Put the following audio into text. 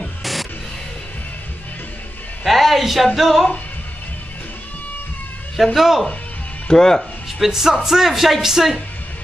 Hey, Chabdo! Chabdo! Quoi? Je peux te sortir, faut que j'aille pisser!